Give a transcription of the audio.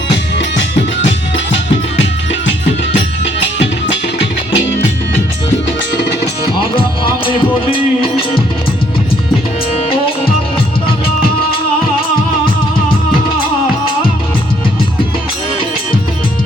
আর আমি বলি ও।